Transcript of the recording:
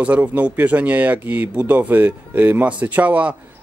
Zarówno upierzenia, jak i budowy masy ciała.